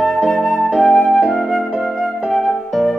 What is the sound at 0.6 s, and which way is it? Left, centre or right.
Flute, centre.